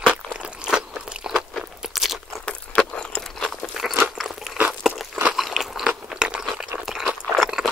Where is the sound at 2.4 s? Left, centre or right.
Centre.